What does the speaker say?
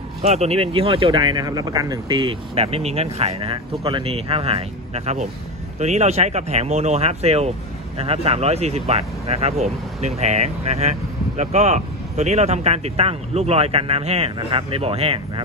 ก็ตัวนี้เป็นยี่ห้อโจไดนะครับรับประกัน 1 ปีแบบไม่มีเงื่อนไขนะฮะทุกกรณีห้ามหายนะครับผมตัวนี้เราใช้กับแผง mono half cell นะครับ340 วัตต์นะครับผม1แผงนะฮะแล้วก็ตัวนี้เราทำการติดตั้งลูกลอยกันน้ำแห้งนะครับในบ่อแห้งนะครับ